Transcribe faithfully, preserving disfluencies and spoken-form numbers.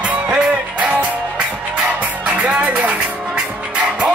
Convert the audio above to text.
Hey, yeah, yeah.